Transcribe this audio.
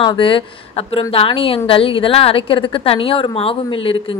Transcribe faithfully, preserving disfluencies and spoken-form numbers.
மாவு, அப்புறம் தானியங்கள் இதெல்லாம் அரைக்கிறதுக்கு தனியாக ஒரு மாவு மில் இருக்குங்க.